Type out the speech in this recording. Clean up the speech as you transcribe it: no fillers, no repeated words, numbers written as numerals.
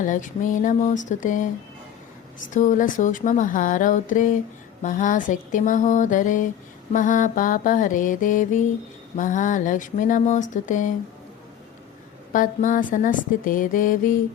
లక్ష్మీ నమోస్తుతే. స్థూల సూక్ష్మ మహారౌద్రే మహాశక్తి మహోదరే మహాపాపహరే దేవి మహాలక్ష్మి నమోస్తుతే. పద్మాసనస్థితే దేవి.